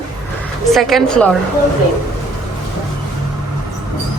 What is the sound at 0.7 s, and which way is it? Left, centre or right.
Speech, centre.